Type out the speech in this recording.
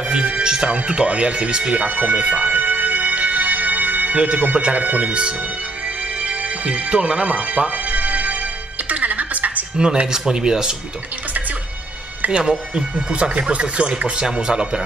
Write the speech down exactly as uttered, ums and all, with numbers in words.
Vi, ci sarà un tutorial che vi spiegherà come fare. Dovete completare alcune missioni. Quindi torna alla mappa. Torna alla mappa spazio. Non è disponibile da subito. Impostazioni. Vediamo un, un pulsante impostazioni, possiamo usarlo per